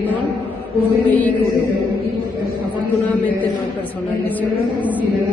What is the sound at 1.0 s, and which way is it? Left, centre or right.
Speech, centre.